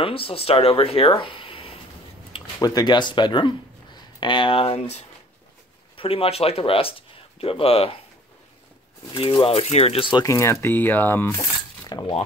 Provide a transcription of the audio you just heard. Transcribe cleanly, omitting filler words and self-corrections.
Rooms. We'll start over here with the guest bedroom, and pretty much like the rest, we do have a view out here just looking at the kind of walk.